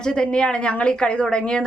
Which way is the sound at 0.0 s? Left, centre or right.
Left.